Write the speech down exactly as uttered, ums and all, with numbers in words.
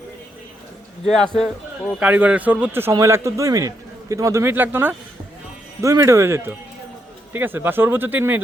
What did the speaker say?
যে আছে ও কারিগরের সর্বোচ্চ সময় লাগতো দুই মিনিট। কি তোমার দুই মিনিট লাগতো না? দুই মিনিট হয়ে যেত, ঠিক আছে, বা সর্বোচ্চ তিন মিনিট।